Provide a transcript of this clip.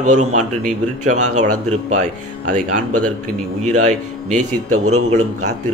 வரும். அன்று நீ விருட்சமாக வளர்ந்திருப்பாய். அதை காண்பதற்கு நீ உயிராய் நேசித்த உறவுகளும் காத்திரு.